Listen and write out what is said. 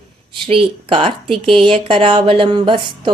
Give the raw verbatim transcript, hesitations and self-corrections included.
Shri Kartikeya करावलम्ब.